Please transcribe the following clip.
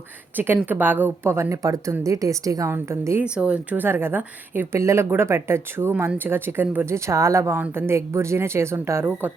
చికెన్కి బాగా ఉప్పు అవన్నీ పడుతుంది, టేస్టీగా ఉంటుంది. సో చూసారు కదా, ఇవి పిల్లలకు కూడా పెట్టచ్చు మంచిగా. చికెన్ బుర్జీ చాలా బాగుంటుంది. ఎగ్ బుర్జీనే చేసుంటారు.